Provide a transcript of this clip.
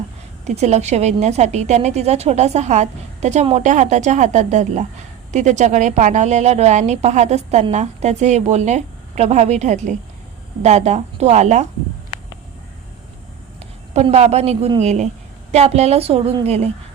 तिचे लक्ष वेधण्यासाठी त्याने तिचा छोटासा हात त्याच्या मोठ्या हाताच्या हातात धरला. ती त्याच्याकडे पाणावलेल्या डोळ्यांनी पाहत असताना त्याचे हे बोलणे प्रभावी ठरले. दादा, तू आला? पण बाबा निघून गेले. ते आपल्याला सोडून गेले.